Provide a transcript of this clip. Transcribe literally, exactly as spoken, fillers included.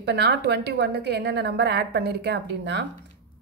இப்போ நான் டுவெண்ட்டி ஒன்னுக்கு என்னென்ன நம்பர் ஆட் பண்ணியிருக்கேன் அப்படின்னா.